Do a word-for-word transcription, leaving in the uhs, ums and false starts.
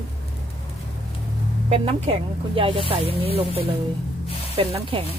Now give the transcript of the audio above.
เป็นน้ำแข็งคุณยายจะใส่อย่างนี้ลงไปเลย เป็นน้ำแข็ง